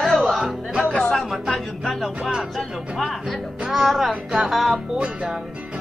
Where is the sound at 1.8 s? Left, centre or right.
Centre.